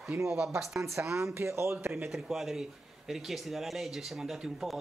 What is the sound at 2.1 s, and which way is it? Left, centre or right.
Speech, centre.